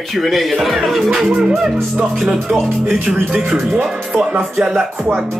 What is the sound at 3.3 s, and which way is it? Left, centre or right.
Speech, right.